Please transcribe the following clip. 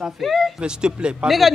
S'il te plaît, pardon. Ne ka.